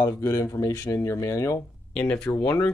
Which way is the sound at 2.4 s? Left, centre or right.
Left.